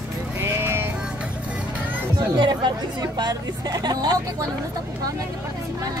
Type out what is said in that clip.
No quiere participar, dice. No, que cuando uno está ocupado no hay que participar.